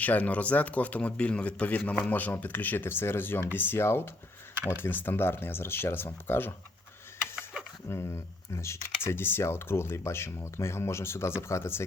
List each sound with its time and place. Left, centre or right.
0.0 s speech: left
7.9 s speech: left